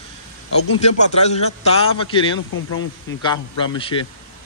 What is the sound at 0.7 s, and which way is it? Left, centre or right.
Speech, centre.